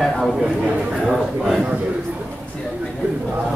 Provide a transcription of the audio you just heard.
I would go to.